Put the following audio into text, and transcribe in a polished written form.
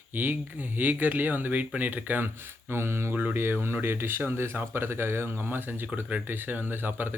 ஈகர்லேயே வந்து வெயிட் பண்ணிகிட்ருக்கேன் உன்னுடைய டிஷ்ஷை வந்து சாப்பிட்றதுக்காக, உங்கள் அம்மா செஞ்சு கொடுக்குற டிஷ்ஷை வந்து சாப்பிட்றதுக்காக.